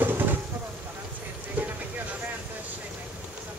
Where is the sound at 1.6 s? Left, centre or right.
Right.